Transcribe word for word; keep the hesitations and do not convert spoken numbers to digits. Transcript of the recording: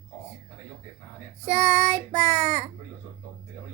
ของท่านนายกเศรษฐาเนี่ย ใช่ปะ ประโยชน์ส่วนตนเหนือประโยชน์